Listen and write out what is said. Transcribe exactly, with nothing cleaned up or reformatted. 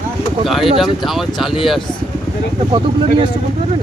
গাড়িটা আমি আমার চালিয়ে আসছি। কতগুলো নিয়ে আসছে বলতে পারবেন?